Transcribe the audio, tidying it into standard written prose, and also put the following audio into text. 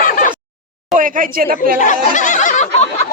पोहे खायचे आहेत आपल्याला.